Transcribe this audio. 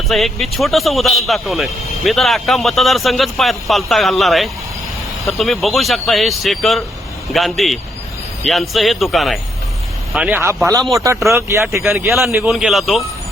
एक मी छोटंसं उदाहरण दाखवलंय. मी तर अख्खा मतदारसंघच पालथा घालणार आहे. तर तुम्ही बघू शकता, हे शेखर गांधी यांचं हे दुकान आहे आणि हा भला मोठा ट्रक या ठिकाणी गेला, निघून गेला तो.